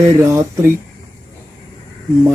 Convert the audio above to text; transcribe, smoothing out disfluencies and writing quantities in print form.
രാത്രി.